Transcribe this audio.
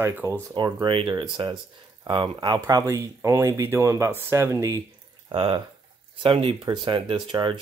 Cycles or greater, it says. I'll probably only be doing about 70% discharge.